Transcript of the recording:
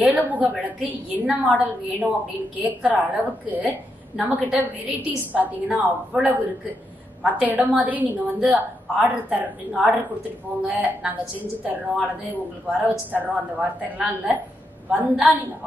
ஏழுமுக விளக்கு என்ன மாடல் வேணும் அப்படின்னு கேட்குற அளவுக்கு நம்மக்கிட்ட வெரைட்டிஸ் பார்த்தீங்கன்னா அவ்வளவு இருக்கு. மற்ற இடம் மாதிரி நீங்கள் வந்து ஆர்டர் கொடுத்துட்டு போங்க, நாங்கள் செஞ்சு தர்றோம் அல்லது உங்களுக்கு வர வச்சு தர்றோம் அந்த வார்த்தையெல்லாம் இல்லை. வந்தால் நீங்கள்.